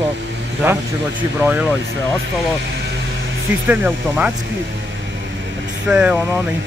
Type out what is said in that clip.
Da. Tamo će doći brojilo i sve ostalo. Sistem je automatski, znači sve je ono na